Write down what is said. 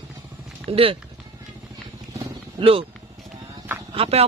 Ndeh. Lho. Apa?